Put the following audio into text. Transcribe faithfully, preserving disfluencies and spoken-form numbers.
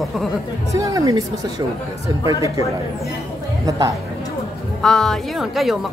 Sino ang namimiss mo sa showbiz in particular na tao? Ah, yun, kayo.